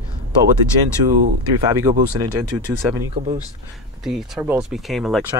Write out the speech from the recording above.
But with the Gen 2 3.5 EcoBoost and the Gen 2 2.7 EcoBoost, the turbos became electronic.